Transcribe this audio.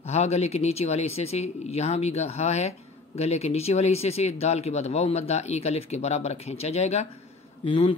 हा गले के नीचे वाले हिस्से से, यहाँ भी हा है गले के नीचे वाले हिस्से से, दाल के बाद वाव मद्दा एक अलिफ के बराबर खींचा जाएगा। नून।